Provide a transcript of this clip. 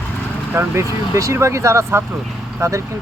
কারণ বেশিরভাগই যারা ছাত্র তাদের কিন্তু।